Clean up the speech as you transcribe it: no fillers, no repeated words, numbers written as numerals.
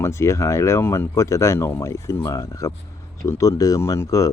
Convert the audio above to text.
มันเสียหายแล้วมันก็จะได้หน่อใหม่ขึ้นมานะครับ ส่วนต้นเดิมมันก็